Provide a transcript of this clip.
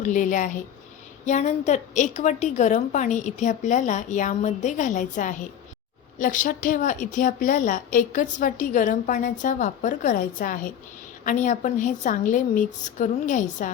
उरलेले आहे. यानंतर एक वाटी गरम पाणी इथे आपल्याला यामध्ये घालायचं आहे. लक्षात ठेवा, इथे आपल्याला एकच वाटी गरम पाण्याचा वापर करायचा आहे आणि आपण हे चांगले मिक्स करून घ्यायचं.